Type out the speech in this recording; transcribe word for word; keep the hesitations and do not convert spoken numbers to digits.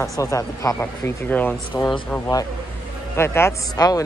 So is that the pop-up Creepy Girl in stores or what? But that's, oh, and